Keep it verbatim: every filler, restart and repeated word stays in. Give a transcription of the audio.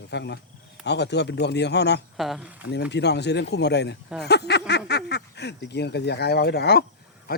ฟังเนาะเอาก็ถือว่าเป็นดวงดีของเขาเนาะ ค่ะ อันนี้มันพี่น้องซื้อเรื่องคุ้มมาได้เนี่ย ค่ะ จริงๆก็อยากอายว่าไว้ดอกเอาเอา